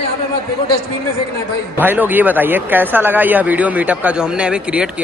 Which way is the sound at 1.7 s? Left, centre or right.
Centre.